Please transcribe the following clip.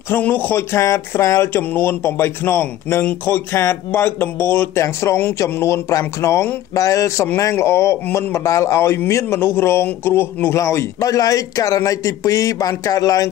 ក្នុងនោះខូចខាតស្រាលចំនួន8ខ្នង និងខូចខាតបើកដំបូលទាំងស្រុងចំនួន5ខ្នង ដែលសំណាងល្អមិនបណ្ដាលឲ្យមានមនុស្សរងគ្រោះនោះឡើយ។ ដោយឡែកករណីទី2បានកើតឡើង។